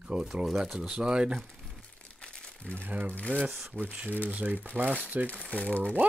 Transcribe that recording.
Go throw that to the side. We have this, which is a plastic for what?